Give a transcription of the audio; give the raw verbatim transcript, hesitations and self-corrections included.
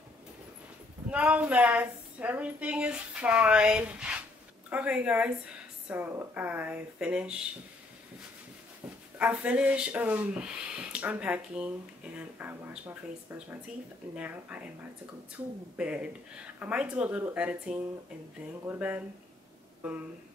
No mess. Everything is fine. Okay, guys, so I finish I finish um unpacking and I wash my face, brush my teeth. Now I am about to go to bed. I might do a little editing and then go to bed. Um.